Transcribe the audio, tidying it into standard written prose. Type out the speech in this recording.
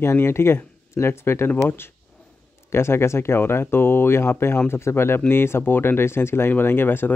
क्या नहीं है, ठीक है। Let's wait and watch कैसा कैसा क्या हो रहा है। तो यहाँ पे हम सबसे पहले अपनी support and resistance की लाइन बनाएंगे। वैसे तो।